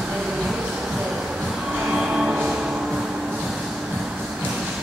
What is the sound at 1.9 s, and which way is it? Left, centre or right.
Train, centre.